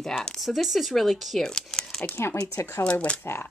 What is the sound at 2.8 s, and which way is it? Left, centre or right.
Speech, left.